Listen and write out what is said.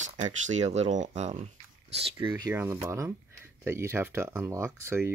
Actually a little screw here on the bottom that you'd have to unlock so you